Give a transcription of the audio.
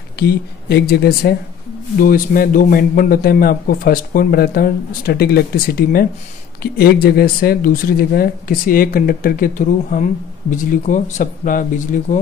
कि एक जगह से दो, इसमें दो मेन पॉइंट होते हैं। मैं आपको फर्स्ट पॉइंट बताता हूँ स्टैटिक इलेक्ट्रिसिटी में कि एक जगह से दूसरी जगह किसी एक कंडक्टर के थ्रू हम बिजली को